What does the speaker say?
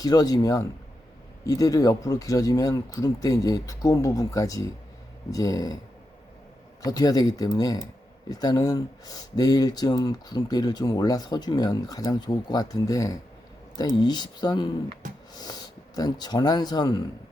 길어지면, 이대로 옆으로 길어지면 구름대 이제 두꺼운 부분까지 이제 버텨야 되기 때문에 일단은 내일쯤 구름대를 좀 올라서 주면 가장 좋을 것 같은데, 일단 20선, 일단 전환선.